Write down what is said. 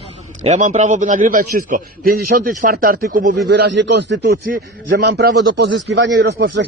Ja mam prawo by nagrywać wszystko. 54 artykuł mówi wyraźnie Konstytucji, że mam prawo do pozyskiwania i rozpowszechniania.